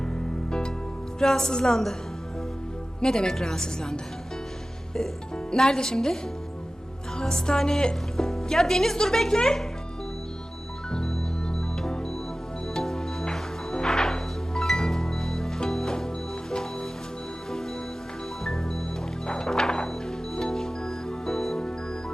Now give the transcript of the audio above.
Rahatsızlandı. Ne demek rahatsızlandı? Nerede şimdi? Hastane... Ya Deniz dur bekle.